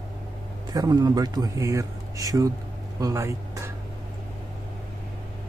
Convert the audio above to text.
Terminal number 2 here should light.